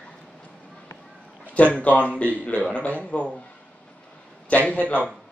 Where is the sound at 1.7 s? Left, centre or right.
Left.